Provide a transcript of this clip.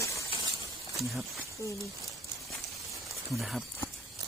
นี่ครับ นี่นี่ ดูนะครับ